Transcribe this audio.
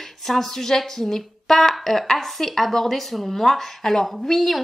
C'est un sujet qui n'est pas assez abordé selon moi. Alors oui, on